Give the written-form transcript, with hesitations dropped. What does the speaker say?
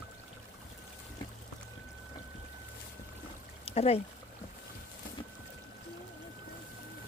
Aray.